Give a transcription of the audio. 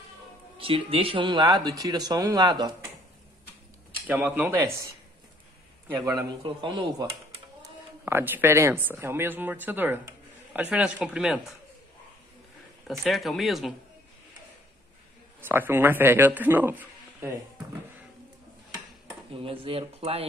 Tira, deixa um lado, tira só um lado, ó. Que a moto não desce. E agora nós vamos colocar um novo, ó. Ó a diferença. É o mesmo amortecedor. Olha a diferença de comprimento. Tá certo? É o mesmo? Só que um é velho e outro é novo. É. Um é 0 km.